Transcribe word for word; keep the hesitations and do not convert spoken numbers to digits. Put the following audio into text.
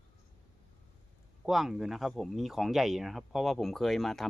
กว้างอยู่นะครับผมมีของใหญ่อยู่นะครับ เพราะว่าผมเคยมาทำ